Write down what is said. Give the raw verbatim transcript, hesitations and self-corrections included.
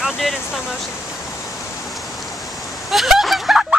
I'll do it in slow motion.